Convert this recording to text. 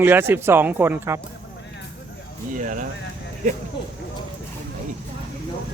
เหลือ 12 คนครับ เหี้ยแล้ว